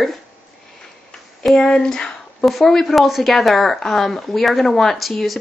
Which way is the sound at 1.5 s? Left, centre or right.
Centre.